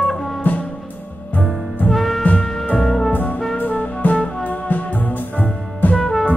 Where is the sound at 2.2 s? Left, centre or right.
Left.